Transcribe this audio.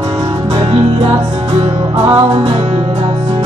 Make it up to you, I'll make it up to you.